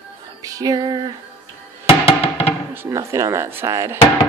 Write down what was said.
Up here, there's nothing on that side.